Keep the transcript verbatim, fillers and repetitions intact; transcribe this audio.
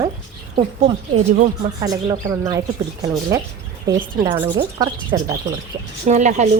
ഉപ്പും എരിവും മസാലകളൊക്കെ നന്നായിട്ട് പിടിക്കണമെങ്കിൽ, ടേസ്റ്റ് ഉണ്ടാവണമെങ്കിൽ കുറച്ച് ചെറുതാക്കി മുറിക്കുക. നല്ല ഹലുവ.